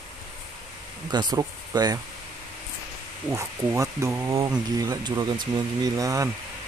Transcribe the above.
Gasruk gak ya? Kuat dong, gila juragan 99.